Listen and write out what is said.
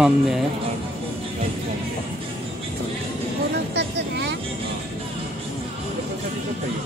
なんで？この2つね。